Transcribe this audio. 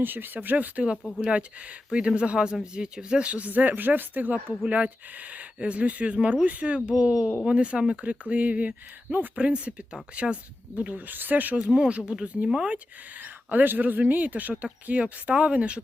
Закінчився, вже встигла погуляти, поїдемо за газом в звіті, вже встигла погуляти з Люсією, з Марусею, бо вони саме крикливі. Ну, в принципі, так. Зараз буду все, що зможу, буду знімати. Але ж ви розумієте, що такі обставини, що